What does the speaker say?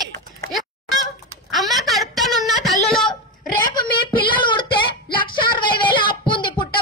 అమ్మ కడుపుతోనున్న తల్లులు రేపు మీ పిల్లలు పుడితే 1,60,000 అప్పు ఉంది. పుట్ట.